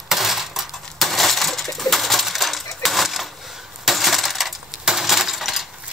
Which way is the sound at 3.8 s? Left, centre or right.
Centre.